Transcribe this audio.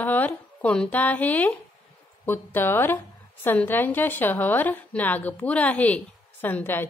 शहर कोणता आहे? उत्तर, संत्र्यांचे शहर नागपूर आहे. संत्र्याचे.